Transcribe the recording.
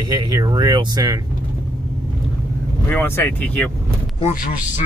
Hit here real soon. What do you want to say, TQ? What you see?